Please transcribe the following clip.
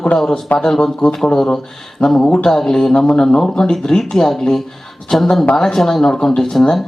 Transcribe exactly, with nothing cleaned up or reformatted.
ಕೂಡ ಅವರು ಸ್ಪಾಟಲ್ಲಿ ಬಂದು ಕೂತ್ಕೊಳ್ಳೋರು. ನಮ್ಗೆ ಊಟ ಆಗಲಿ, ನಮ್ಮನ್ನು ನೋಡ್ಕೊಂಡಿದ್ದ ರೀತಿ ಆಗಲಿ, ಚಂದನ್ ಭಾಳ ಚೆನ್ನಾಗಿ ನೋಡ್ಕೊಂಡ್ರಿ ಚಂದನ್.